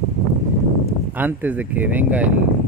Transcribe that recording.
Antes de que venga el